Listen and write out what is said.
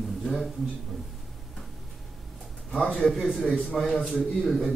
문제 30번. 다항식 fx를 x-1